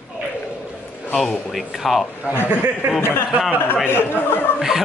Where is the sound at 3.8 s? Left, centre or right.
Left.